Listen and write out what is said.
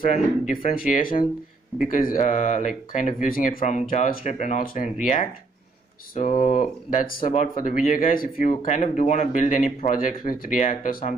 differentiation, because like kind of using it from JavaScript and also in React. So that's about for the video, guys. If you kind of do want to build any projects with React or something,